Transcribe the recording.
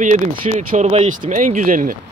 Yedim, şu çorbayı içtim, en güzelini.